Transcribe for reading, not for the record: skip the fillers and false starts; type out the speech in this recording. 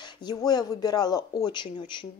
Его я выбирала очень-очень